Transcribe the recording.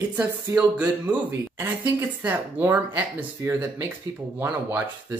It's a feel-good movie. And I think it's that warm atmosphere that makes people want to watch this.